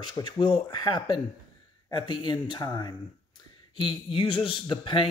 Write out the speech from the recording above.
which will happen at the end time. He uses the pain.